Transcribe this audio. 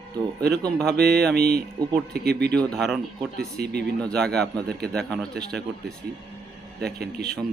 তো এরকমভাবে আমি উপর থেকে ভিডিও ধারণ করতেছি, বিভিন্ন জায়গা আপনাদেরকে দেখানোর চেষ্টা করতেছি। দেখেন কি সুন্দর।